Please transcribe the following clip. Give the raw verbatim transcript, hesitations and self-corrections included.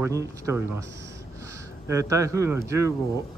に来ております。えー、台風のじゅうごう。